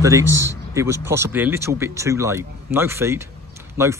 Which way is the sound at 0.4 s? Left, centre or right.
Centre.